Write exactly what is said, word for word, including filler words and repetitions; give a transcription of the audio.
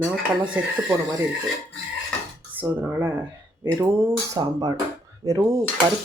நாக்கெல்லாம் செத்து போன மாதிரி இருக்குது. ஸோ அதனால் வெறும் சாம்பார், வெறும் பருப்பு.